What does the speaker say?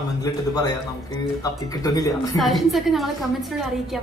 കമന്റിലിട്ടിട്ട് പറയാം, നമുക്ക് തപ്പി കിട്ടുന്നില്ല. സജഷൻസ് ഒക്കെ ഞങ്ങളെ കമന്റ്സിലൂടെ അറിയിക്കാം.